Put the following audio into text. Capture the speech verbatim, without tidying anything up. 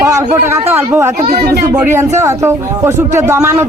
অল্প টাকাতে অল্প হয়তো কিছু কিছু বড়ি আনছে, হয়তো ওষুধটা দমানো।